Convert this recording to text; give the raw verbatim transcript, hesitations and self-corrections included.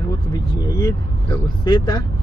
Outro vidinho aí pra você, tá?